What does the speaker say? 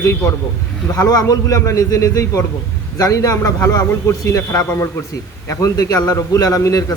নিজেই পড়ব, ভালো আমলগুলো আমরা নিজে নিজেই পড়ব। জানি না আমরা ভালো আমল করছি না খারাপ আমল করছি। এখন থেকে আল্লাহ রাব্বুল আলামিনের কাছে।